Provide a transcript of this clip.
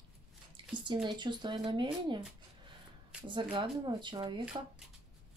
Истинные чувства и намерения загаданного человека.